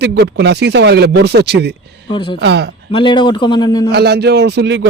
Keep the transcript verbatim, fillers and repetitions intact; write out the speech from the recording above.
కొట్టుకున్నా, సీసా వాళ్ళ బొరుసు వచ్చింది. బొరుసు. ఆ. మళ్ళీ ఏడ కొట్టుకోమన్నాను నేను? ఆ లంజ సుల్లి.